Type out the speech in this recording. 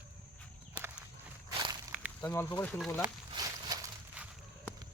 তো আমি অল্প করে শুরু করলাম।